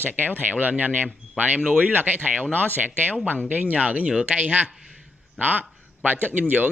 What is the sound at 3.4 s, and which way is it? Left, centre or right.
A man's voice, right.